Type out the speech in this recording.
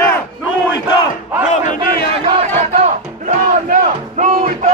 Nu uita! România! Dragnea, nu uita!